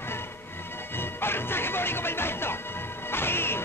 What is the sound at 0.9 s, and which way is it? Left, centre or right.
Speech, left.